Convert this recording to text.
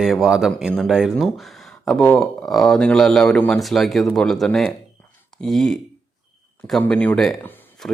വാദം ഇന്നുണ്ടായിരുന്നു. അപ്പോൾ നിങ്ങളെല്ലാവരും മനസ്സിലാക്കിയതുപോലെ തന്നെ ഈ കമ്പനിയുടെ ഫ്രീ